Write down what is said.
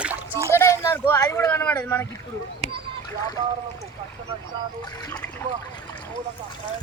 చీకటి అయిందనుకో, అది కూడా కనబడదు మనకి ఇప్పుడు. వ్యాపారులకు కష్ట నష్టాలు. మూలక.